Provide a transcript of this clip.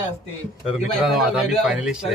तर मित्रांनो, आता आम्ही फायनली.